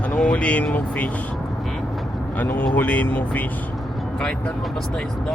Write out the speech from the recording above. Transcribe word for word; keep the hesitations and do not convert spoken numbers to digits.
Anong hulihin mong fish? Hmm? Anong huhulihin mong fish? Kahit ano, basta isda.